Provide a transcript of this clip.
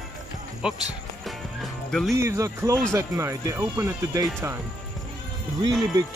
Oops. The leaves are closed at night, they open at the daytime. Really big.